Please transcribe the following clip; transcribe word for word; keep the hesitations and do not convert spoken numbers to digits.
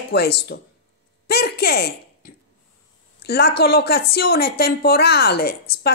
Questo. Perché la collocazione temporale, spaziale.